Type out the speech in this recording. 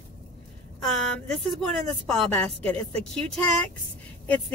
This is going in the spa basket. It's the Cutex. It's